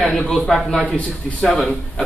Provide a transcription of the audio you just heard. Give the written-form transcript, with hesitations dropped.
Manual goes back to 1967. At